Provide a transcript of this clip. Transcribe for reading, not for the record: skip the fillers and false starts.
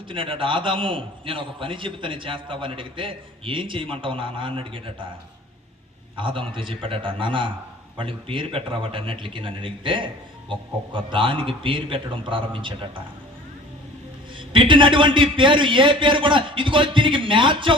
అడుగుతున్నాడట, ఆదాము నేను ఒక పని చెబుతానే చేస్తావా అని అడిగితే ఏం చేయమంటావు నానా అని అడిగాడట. ఆదాముతో చెప్పాడట, నానా వాళ్ళకి పేరు పెట్టరా వాటి అన్నట్లకి నన్ను అడిగితే ఒక్కొక్క దానికి పేరు పెట్టడం ప్రారంభించాడట. పెట్టినటువంటి పేరు ఏ పేరు కూడా ఇదిగో దీనికి మ్యాచ్.